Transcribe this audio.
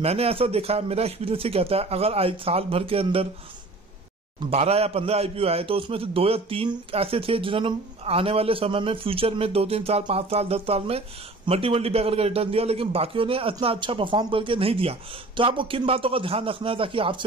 मैंने ऐसा देखा है, मेरा एक्सपीरियंस ये कहता है अगर साल भर के अंदर 12 या 15 आईपीओ आए तो उसमें से 2 या 3 ऐसे थे जिन्होंने आने वाले समय में फ्यूचर में 2-3 साल, 5 साल, 10 साल में multi multi bagger का रिटर्न दिया, लेकिन बाकियों ने इतना अच्छा परफॉर्म करके नहीं दिया। तो आपको किन बातों का ध्यान रखना है ताकि आपसे